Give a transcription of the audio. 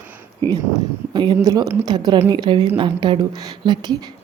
ఎందులో తగ్గరని రవి అంటాడు. లక్కీ.